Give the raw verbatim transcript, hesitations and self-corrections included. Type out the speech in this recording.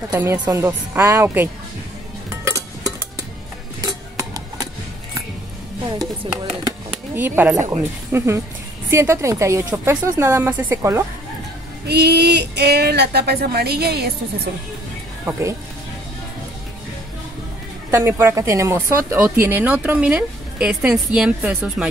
También son dos. Ah, ok. Para que se guarde la comida. Y para la comida. Uh-huh. ciento treinta y ocho pesos, nada más ese color. Y eh, la tapa es amarilla y esto es azul. Ok. También por acá tenemos otro, o tienen otro, miren. Este en cien pesos mayor.